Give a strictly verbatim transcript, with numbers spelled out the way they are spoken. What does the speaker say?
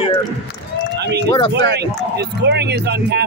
Here. I mean, What a scoring, his scoring is uncapped.